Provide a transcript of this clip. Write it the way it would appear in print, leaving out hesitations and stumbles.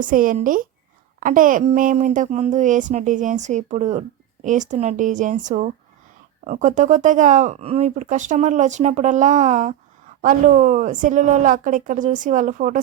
చూసేయండి. అంటే మేము ఇంతకుముందు వేసిన డిజైన్స్, ఇప్పుడు వేస్తున్న డిజైన్స్ కొత్త కొత్తగా ఇప్పుడు కస్టమర్లు వచ్చినప్పుడల్లా వాళ్ళు సెల్లులలో అక్కడిక్కడ చూసి వాళ్ళు ఫోటో.